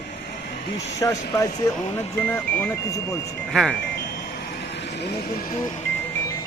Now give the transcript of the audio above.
বিশ্বাস পাইছে, অনেকজনে অনেক কিছু বলছে। উনি কিন্তু।